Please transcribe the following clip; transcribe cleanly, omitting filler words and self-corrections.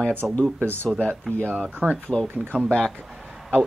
Why it's a loop is so that the current flow can come back out.